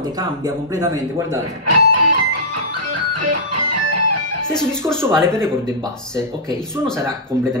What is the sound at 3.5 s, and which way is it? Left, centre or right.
Music, right.